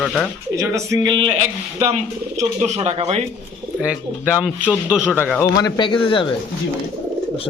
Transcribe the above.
এই জোড়াটা সিঙ্গেল নিলে একদম 1400 টাকা ভাই। একদম 1400 টাকা। ও মানে প্যাকেজে যাবে? জি ভাই।